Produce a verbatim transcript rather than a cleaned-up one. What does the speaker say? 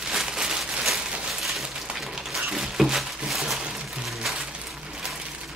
Actually,